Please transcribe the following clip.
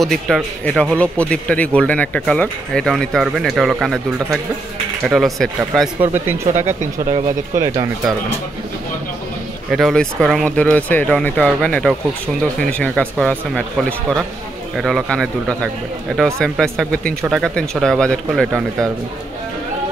প্রদীপটার, এটা হলো প্রদীপটারই গোল্ডেন একটা কালার, এটাও নিতে পারবেন। এটা হলো কানের দুলটা থাকবে, এটা হলো সেটটা। প্রাইস পড়বে 300 টাকা, 300 টাকা বাজেট করলে এটাও নিতে পারবেন। এটা হলো স্কোয়ারের মধ্যে রয়েছে, এটাও নিতে পারবেন। এটাও খুব সুন্দর ফিনিশিংয়ের কাজ করা আছে, ম্যাট পলিশ করা। এটা হলো কানের দুলটা থাকবে, এটাও সেম প্রাইস থাকবে 300 টাকা, 300 টাকা বাজেট করলে এটাও নিতে পারবেন।